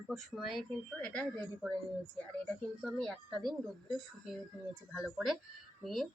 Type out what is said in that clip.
অল্প সময়ে কিন্তু এটা রেডি করে নিয়েছি। আর এটা কিন্তু আমি একটা দিন রোদ্দুরে শুকিয়ে নিয়েছি ভালো করে নিয়ে।